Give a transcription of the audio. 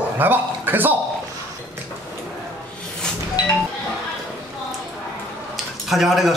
来吧，开灶。他家这个。